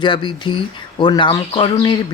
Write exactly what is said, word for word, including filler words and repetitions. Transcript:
পূজাবিধি ও নামকরণের।